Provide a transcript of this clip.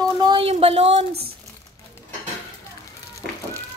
Nonoy, yung balloons.